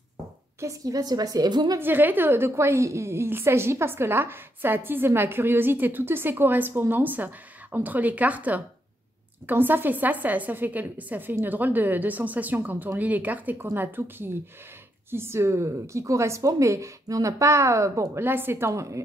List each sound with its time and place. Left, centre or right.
0.6 s a woman's voice: right
1.8 s a woman's voice: right
18.2 s a woman's voice: right